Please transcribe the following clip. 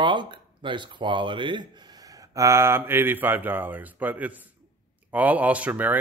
Nice quality. $85, but it's all Alstroemeria.